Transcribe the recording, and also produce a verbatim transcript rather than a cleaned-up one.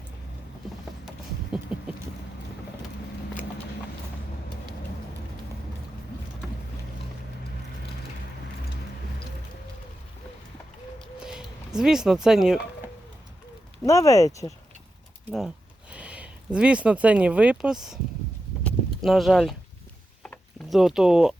Звісно, це не на вечір. Да. Звісно, це не випас. На жаль, до того.